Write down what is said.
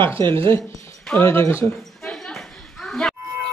चाहिँ यसले चाहिँ यसलाई दिएको छु।